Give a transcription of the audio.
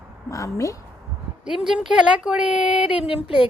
Mummy রিমঝিম খেলা করে, রিমঝিম play.